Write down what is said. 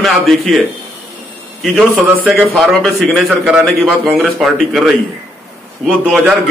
में आप देखिए कि जो सदस्य के फार्म पे सिग्नेचर कराने की बात कांग्रेस पार्टी कर रही है, वो 2011।